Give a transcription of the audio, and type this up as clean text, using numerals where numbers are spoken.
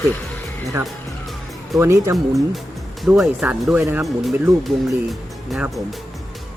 10นะครับ ตัวนี้จะหมุนด้วยสั่นด้วยนะครับ หมุนเป็นรูปวงรีนะครับผม